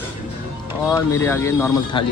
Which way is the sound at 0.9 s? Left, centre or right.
Centre.